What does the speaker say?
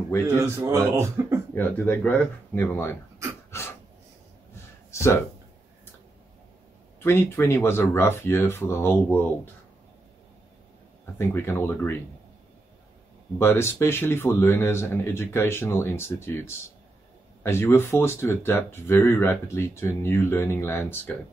Wedgies. As well. Yeah, do they grow? Never mind. So, 2020 was a rough year for the whole world. I think we can all agree. But especially for learners and educational institutes, as you were forced to adapt very rapidly to a new learning landscape.